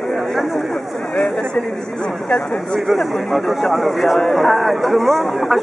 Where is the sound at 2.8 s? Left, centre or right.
Centre.